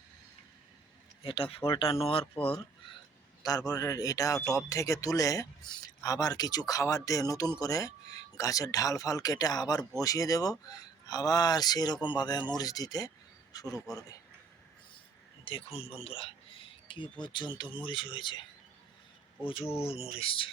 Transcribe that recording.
এটা ফলটা নেওয়ার পর তারপরে এটা টব থেকে তুলে আবার কিছু খাবার দিয়ে নতুন করে গাছের ঢাল ফাল কেটে আবার বসিয়ে দেব, আবার সেরকমভাবে মরিচ দিতে শুরু করবে। দেখুন বন্ধুরা, কি পর্যন্ত মরিচ হয়েছে, প্রচুর মরিচ।